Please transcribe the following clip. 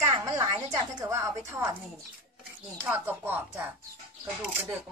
ก้างมันหลายนะจ้ะ ถ้าเกิดว่าเอาไปทอดนี่ นี่ทอดกรอบๆ จ้ะ กระดูกกระเดิก